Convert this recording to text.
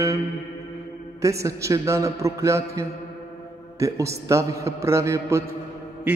Те са чеда на проклятия, те оставиха правия път и